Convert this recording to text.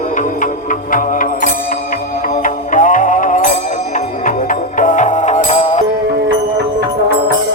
Dnyandev Tukaram.